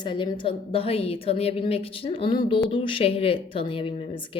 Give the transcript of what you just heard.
Sellem'i daha iyi tanıyabilmek için onun doğduğu şehri tanıyabilmemiz gerekiyor.